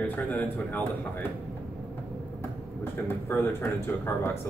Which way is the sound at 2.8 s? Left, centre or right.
Left.